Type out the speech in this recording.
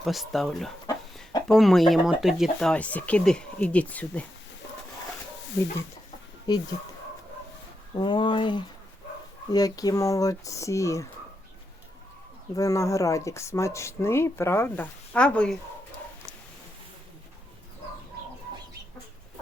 Поставлю. Помиємо тоді тазик. Іди, ідіть сюди. Ідіть, ідіть. Ой, які молодці. Виноградик смачний, правда? А ви?